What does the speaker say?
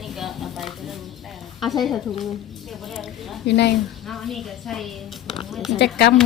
เอาใช้ใส่ถุง อยู่ใน เอาอันนี้ก็ใส่ จะกำ